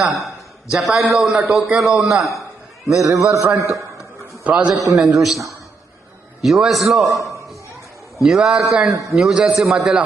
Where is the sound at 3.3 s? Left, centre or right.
Right.